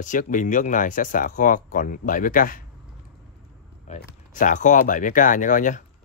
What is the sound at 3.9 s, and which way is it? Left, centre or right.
Speech, left.